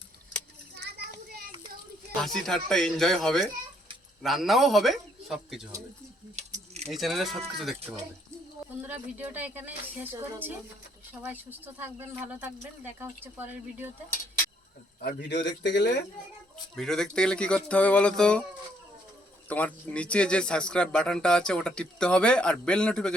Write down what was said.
হাসি ঠাট্টা এনজয় হবে, রান্নাও হবে, সব কিছু হবে। এই চ্যানেলে সব কিছু দেখতে পাবে। বন্ধুরা, ভিডিওটা এখানে শেষ করছি। সবাই সুস্থ থাকবেন, ভালো থাকবেন। দেখা হচ্ছে পরের ভিডিওতে। আর ভিডিও দেখতে গেলে কি করতে হবে বলো তো? তোমার নিচে যে সাবস্ক্রাইব বাটনটা আছে ওটা টিপতে হবে, আর বেল নোটিফিকেশন।